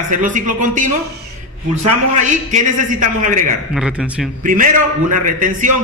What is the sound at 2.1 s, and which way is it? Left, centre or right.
Speech, centre.